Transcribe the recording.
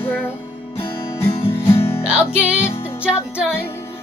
Girl, but I'll get the job done.